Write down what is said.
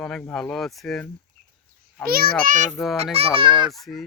অনেক ভালো আছেন। আমি আপনাদের দোয়ায় অনেক ভালো আছি।